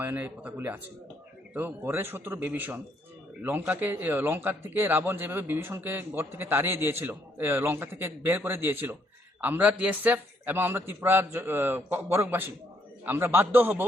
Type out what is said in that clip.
রামায়ণে এই কথাগুলি আছে। তো ঘরের শত্রু বিভীষণ, লঙ্কার থেকে রাবণ যেভাবে বিভীষণকে ঘর থেকে তাড়িয়ে দিয়েছিল, লঙ্কা থেকে বের করে দিয়েছিল, আমরা টিএসএফ এবং আমরা ত্রিপুরার ককবরকবাসী আমরা বাধ্য হব।